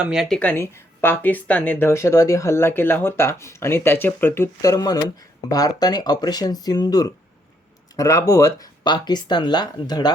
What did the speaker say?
या ठिकाणी पाकिस्तानने दहशतवादी हल्ला केला होता आणि त्याचे प्रत्युत्तर म्हणून भारताने ऑपरेशन सिंदूर राबवत पाकिस्तानला धडा.